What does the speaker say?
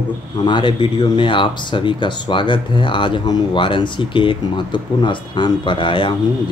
हमारे वीडियो में आप सभी का स्वागत है। आज हम वाराणसी के एक महत्वपूर्ण स्थान पर आया हूं।